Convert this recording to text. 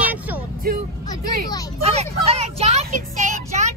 Canceled. 2, 3. Okay, John can say it. John.